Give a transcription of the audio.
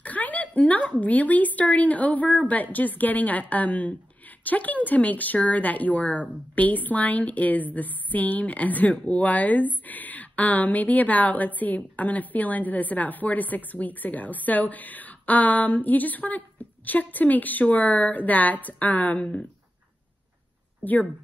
Kind of not really starting over, but just getting a checking to make sure that your baseline is the same as it was. Maybe about, let's see, I'm gonna feel into this about 4 to 6 weeks ago. So you just wanna check to make sure that your